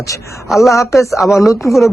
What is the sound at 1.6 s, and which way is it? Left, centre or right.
Speech, left.